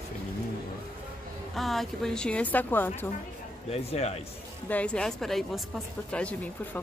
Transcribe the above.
Feminino, ó. Ai, que bonitinho. Esse tá quanto? R$ 10. R$ 10. Peraí, moço, passa por trás de mim, por favor.